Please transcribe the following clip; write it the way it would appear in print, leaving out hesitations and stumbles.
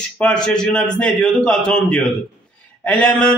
Küçük parçacığına biz ne diyorduk? Atom diyorduk. Element.